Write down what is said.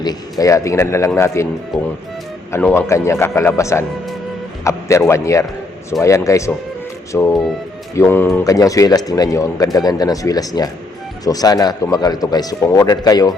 Kaya tingnan na lang natin kung ano ang kanyang kakalabasan after 1 year. So ayan guys, oh. So yung kanyang swelas, tingnan nyo, ang ganda-ganda ng swelas niya. So sana tumagal ito guys. So kung order kayo,